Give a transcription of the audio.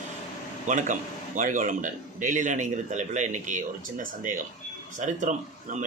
வணக்கம், வாழ்க வளமுடன். டெய்லி லேர்னிங்கிற தலைப்பில் இன்றைக்கி ஒரு சின்ன சந்தேகம். சரித்திரம் நம்ம